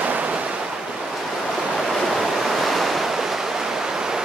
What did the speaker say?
(no speech)